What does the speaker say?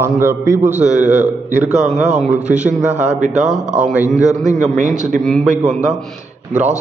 அங்கே பீப்புள்ஸு இருக்காங்க. அவங்களுக்கு ஃபிஷிங் தான் ஹேபிட்டாக. அவங்க இங்கேருந்து இங்கே மெயின் சிட்டி மும்பைக்கு வந்தால். கிராஸ்.